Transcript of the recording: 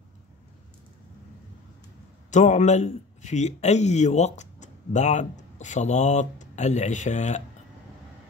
تعمل في أي وقت بعد صلاة العشاء.